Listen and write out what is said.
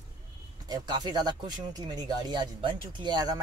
काफ़ी ज़्यादा खुश हूँ कि मेरी गाड़ी आज बन चुकी है।